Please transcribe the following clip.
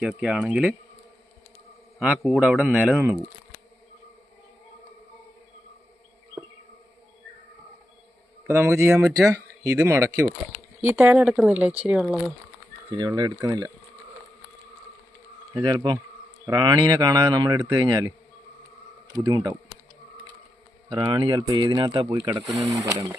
ഒക്കെ ആണെങ്കിൽ ആ കൂട് അവിടെ നിലനിന്ന് പോകും. അപ്പോൾ നമുക്ക് ചെയ്യാൻ പറ്റുക, ഇത് മടക്കി വെക്കാം. ഈ തേൻ എടുക്കുന്നില്ല, ഇച്ചിരി ഉള്ളത്. ഇച്ചിരി വെള്ളം എടുക്കുന്നില്ല. ഇത് ചിലപ്പം റാണീനെ കാണാതെ നമ്മൾ എടുത്തു കഴിഞ്ഞാൽ ബുദ്ധിമുട്ടാവും. റാണി ചിലപ്പോൾ ഏതിനകത്താണ് പോയി കിടക്കുന്നതെന്നും പറയാൻ പറ്റില്ല.